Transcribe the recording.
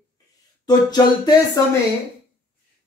तो चलते समय।